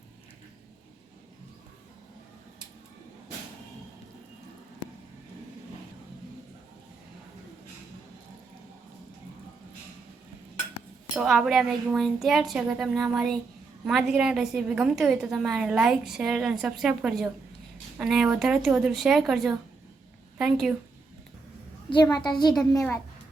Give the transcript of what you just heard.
તો આપણે આ મેગી બનીને તૈયાર છે. અગર તમને અમારી મા દીકરાની રેસીપી ગમતી હોય તો તમે આને લાઇક, શેર અને સબસ્ક્રાઈબ કરજો અને વધારેથી વધુ શેર કરજો. Thank you. જય માતાજી, ધન્યવાદ.